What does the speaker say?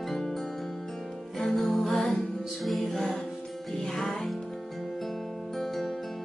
And the ones we left behind.